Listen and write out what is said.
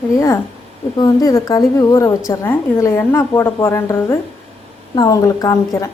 சரியா? இப்போ வந்து இதை கழுவி ஊற வச்சிட்றேன். இதில் என்ன போட போகிறேன்றது நான் உங்களுக்கு காமிக்கிறேன்.